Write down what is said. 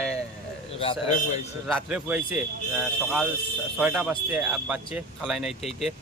রাত্রে ফুয়াইছে, সকাল 6টা বাজছে কালাইন আইতে আইতে।